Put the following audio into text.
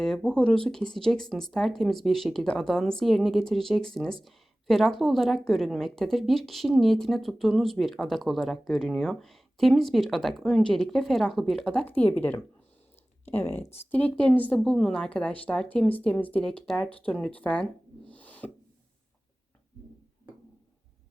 Bu horozu keseceksiniz. Tertemiz bir şekilde adağınızı yerine getireceksiniz. Ferahlı olarak görünmektedir. Bir kişinin niyetine tuttuğunuz bir adak olarak görünüyor. Temiz bir adak, öncelikle ferahlı bir adak diyebilirim. Evet, dileklerinizde bulunun arkadaşlar. Temiz temiz dilekler tutun lütfen.